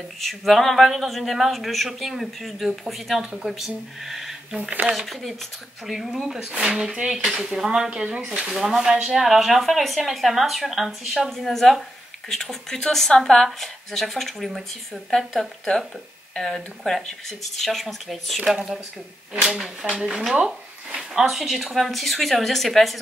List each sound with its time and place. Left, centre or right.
0.2 s speech: centre
9.2 s speech: centre
18.4 s speech: centre
19.8 s speech: centre
20.3 s a sound: right
21.1 s speech: centre